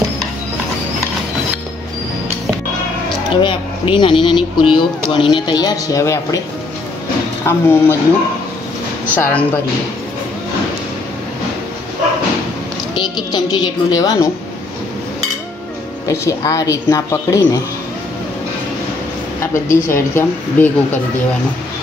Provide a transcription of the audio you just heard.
હવે આપણી નાની નાની પૂરીઓ વણીને તૈયાર છે. હવે આપણે આ મોમજનું સારણ ભરીએ. એક એક ચમચી જેટલું લેવાનું, પછી આ રીતના પકડીને આ બધી સાઈડથી આમ ભેગું કરી દેવાનું.